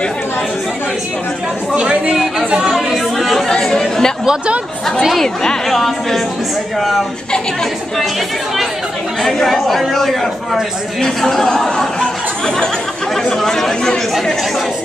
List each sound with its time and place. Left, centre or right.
1.8 s speech: right
2.7 s chatter: centre
3.4 s chatter: centre
5.2 s a man's voice: centre
5.7 s a woman's voice: centre
9.2 s a man's voice: centre